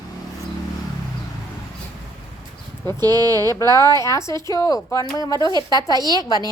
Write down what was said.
โอเค เรียบร้อย เอา สู้ๆ ป้อนมือมาดู เฮ็ดตัดใส่อีกบัดนี้.